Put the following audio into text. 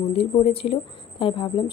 মন্দির পড়েছিল, তাই ভাবলাম।